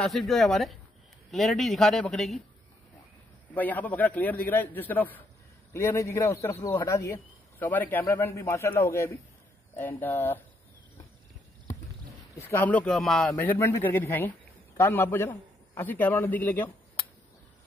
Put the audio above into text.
आसिफ जो है हमारे क्लियरिटी दिखा रहे हैं बकरे की। भाई यहाँ पर बकरा क्लियर दिख रहा है, जिस तरफ क्लियर नहीं दिख रहा है उस तरफ वो हटा दिए। तो हमारे कैमरामैन भी माशाल्लाह हो गए अभी। एंड इसका हम लोग मेजरमेंट भी करके दिखाएंगे। कान मापो जरा आसिफ, कैमरा नजदीक लेके आओ।